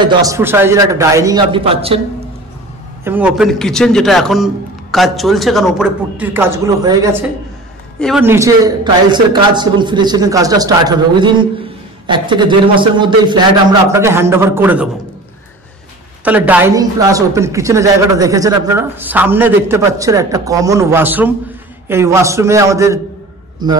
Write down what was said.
10 foot সাইজের একটা dining আপনি পাচ্ছেন এবং ওপেন কিচেন, যেটা এখন কাজ চলছে, কারণ ওপরে পুট্টির কাজগুলো হয়ে গেছে। এবার নিচে টাইলসের কাজ এবং ফিনিশিংয়ের কাজটা স্টার্ট হবে। উইদিন 1 থেকে 1.5 মাসের মধ্যে এই ফ্ল্যাট আমরা আপনাকে হ্যান্ড ওভার করে দেবো। তাহলে dining plus open কিচেনের জায়গাটা দেখেছেন আপনারা। সামনে দেখতে পাচ্ছেন একটা কমন ওয়াশরুম। এই ওয়াশরুমে আমাদের